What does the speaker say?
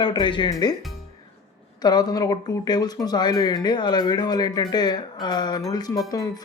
Try చేయండి. తర్వాత అందులో ఒక 2 టేబుల్ స్పూన్స్ ఆయిల్ వేయండి. అలా వేయడం వల్ల ఏంటంటే ఆ నూడిల్స్ మొత్తం.